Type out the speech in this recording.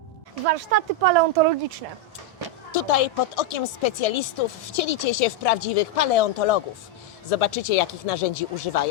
Warsztaty paleontologiczne. Tutaj pod okiem specjalistów wcielicie się w prawdziwych paleontologów. Zobaczycie, jakich narzędzi używają.